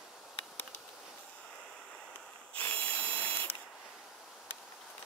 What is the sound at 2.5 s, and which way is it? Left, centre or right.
Ratchet, left.